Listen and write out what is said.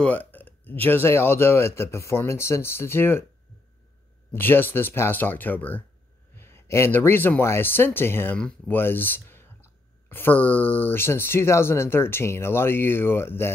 Jose Aldo at the Performance Institute just this past October. And the reason why I sent to him was since 2013, a lot of you